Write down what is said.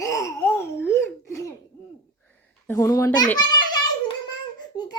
হনুমানটা। Hanuman.